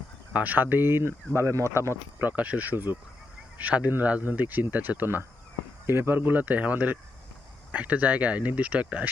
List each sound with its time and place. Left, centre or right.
0.3 s speech: right
1.4 s speech: right
2.2 s speech: right